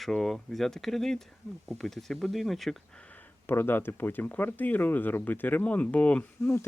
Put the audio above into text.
Що взяти кредит, купити цей будиночок, продати потім квартиру, зробити ремонт, бо, ну,